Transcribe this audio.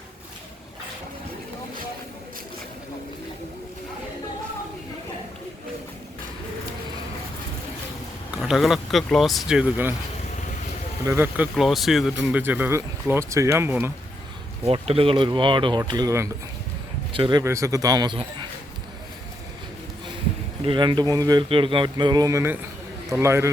കടകളൊക്കെ ക്ലോസ് ചെയ്തിരിക്കണ്. ചിലരൊക്കെ ക്ലോസ് ചെയ്തിട്ടുണ്ട്, ചിലർ ക്ലോസ് ചെയ്യാൻ പോണ്. ഹോട്ടലുകൾ, ഒരുപാട് ഹോട്ടലുകളുണ്ട്. ചെറിയ പൈസക്ക് താമസം. ഒരു 2-3 പേർക്ക് എടുക്കാൻ പറ്റുന്ന റൂമിന് 900.